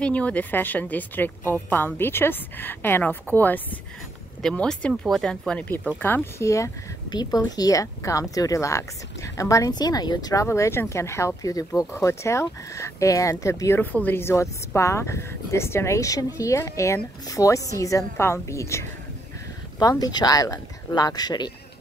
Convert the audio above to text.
Avenue, the fashion district of Palm Beaches, and of course, the most important when people come here, people here come to relax. And Valentina, your travel agent, can help you to book hotel and a beautiful resort spa destination here in Four Seasons Palm Beach. Palm Beach Island, luxury.